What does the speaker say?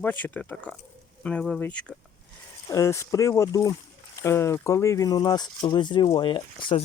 Бачите, така невеличка. З приводу, коли він у нас визріває.